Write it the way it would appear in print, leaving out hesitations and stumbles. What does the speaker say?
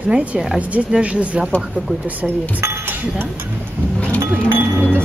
Знаете, а здесь даже запах какой-то советский. Да?